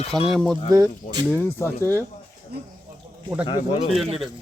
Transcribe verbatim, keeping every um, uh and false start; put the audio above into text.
এখানের মধ্যে লেন্স আছে, ওটা কি?